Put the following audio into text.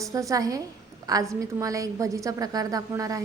मस्तच आहे. आज मी तुम्हाला एक भजीचा प्रकार दाखवणार आहे.